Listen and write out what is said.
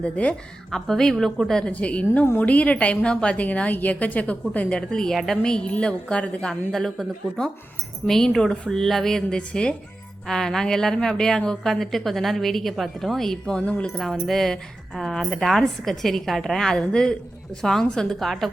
இருந்தது. அப்போவே இவ்வளோ கூட்டம் இருந்துச்சு. இன்னும் முடிகிற டைம்லாம் பார்த்தீங்கன்னா எக்கச்சக்க கூட்டம். இந்த இடத்துல இடமே இல்லை உட்காரதுக்கு, அந்த அளவுக்கு வந்து கூட்டம். மெயின் ரோடு ஃபுல்லாகவே இருந்துச்சு. நாங்கள் எல்லாருமே அப்படியே அங்கே உட்காந்துட்டு கொஞ்ச நேரம் வேடிக்கை பார்த்துட்டோம். இப்போ வந்து உங்களுக்கு நான் வந்து அந்த டான்ஸ் கச்சேரி காட்டுறேன். அது வந்து சாங்ஸ் வந்து காட்ட.